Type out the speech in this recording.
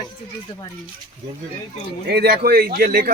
কিছু বুঝতে পারিনি। এই দেখো, এই যে লেখা।